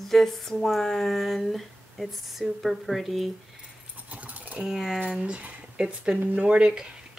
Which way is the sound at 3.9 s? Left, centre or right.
Right.